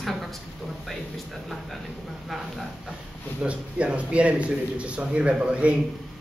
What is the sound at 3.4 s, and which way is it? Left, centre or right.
A man's voice, right.